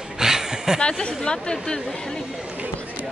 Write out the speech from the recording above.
لا انت لاطي.